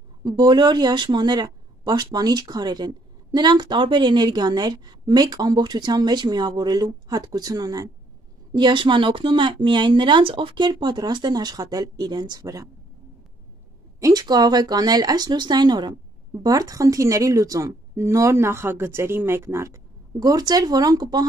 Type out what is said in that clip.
Բոլոր յաշմաները պաշտպանիչ քարեր են։ Նրանք տարբեր էներգիաներ մեկ ամբողջության մեջ միավորելու հատկություն ունեն։ Յաշման օգնում է միայն նրանց, ովքեր պատրաստ են աշխատել իրենց վրա։ Ինչ կարող եք անել այս լուսնային օրը։ Բարդ խնդիրների լուծում, նոր նախագծերի մեկնարկ, գործեր, որոնք կպահանջեն։